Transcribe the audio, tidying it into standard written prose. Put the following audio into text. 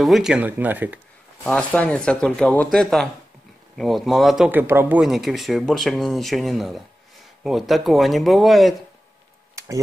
Выкинуть нафиг, а останется только вот это, вот, молоток и пробойник, и все, и больше мне ничего не надо. Вот, такого не бывает.